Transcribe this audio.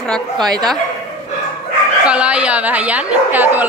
Rakkaita. Kalaijaa vähän jännittää tuolla.